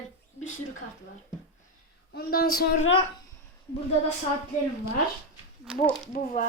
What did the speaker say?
Bir sürü kart var. Ondan sonra burada da saatlerim var. Bu var.